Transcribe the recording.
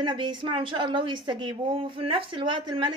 بيسمعوا ان شاء الله ويستجيبوا. وفي نفس الوقت الملك.